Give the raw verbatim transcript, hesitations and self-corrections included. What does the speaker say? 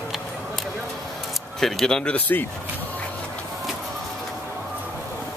Okay, to get under the seat.